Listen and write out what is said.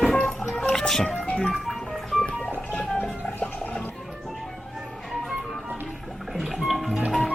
그치.